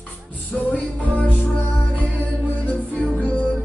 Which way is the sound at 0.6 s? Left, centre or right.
Left.